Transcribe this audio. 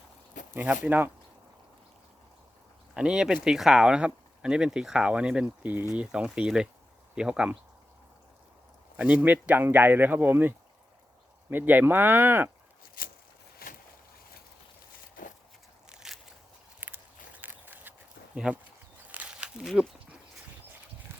นี่ครับพี่น้อง อันนี้เป็นสีขาวนะครับ อันนี้เป็นสีขาว อันนี้เป็นสีสองสีเลย สีขาวกำ อันนี้เม็ดอย่างใหญ่เลยครับผมนี่ เม็ดใหญ่มาก นี่ครับ อึ๊บ